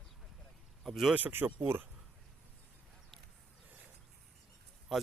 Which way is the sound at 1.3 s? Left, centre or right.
Right.